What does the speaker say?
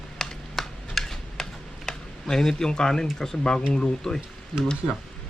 Mainit yung kanin kasi bagong luto eh. Di ba siya?